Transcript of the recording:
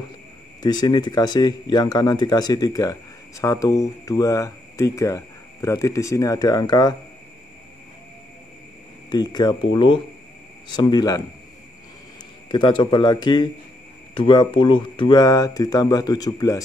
Di sini dikasih, yang kanan dikasih 3. 1, 2, 3. Berarti di sini ada angka 39. Kita coba lagi, 22 ditambah 17.